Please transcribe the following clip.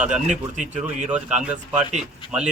అది అన్ని గుర్తించారు. ఈరోజు కాంగ్రెస్ పార్టీ మళ్ళీ.